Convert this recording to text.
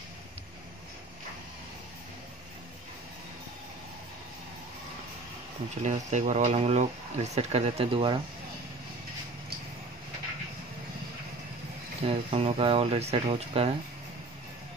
तो चलिए दोस्तों एक बार और हम लोग रीसेट कर देते हैं दोबारा। चलिए दोस्तों हम लोग का ऑल रीसेट हो चुका है।